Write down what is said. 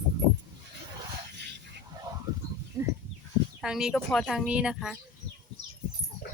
ทางนี้ก็พอทางนี้นะคะ